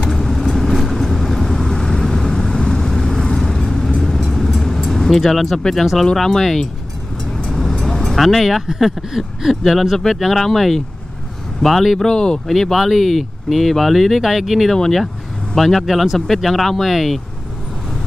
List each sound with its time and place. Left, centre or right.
0.0 s vehicle: centre
5.6 s speech: centre
7.5 s music: centre
8.7 s a sound: centre
9.7 s speech: centre
12.0 s speech: left
12.4 s speech: centre